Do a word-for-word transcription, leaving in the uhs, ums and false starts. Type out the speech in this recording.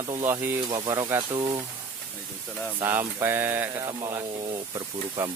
Warahmatullahi wabarakatuh. Waalaikumsalam. Sampai ketemu berburu bambu.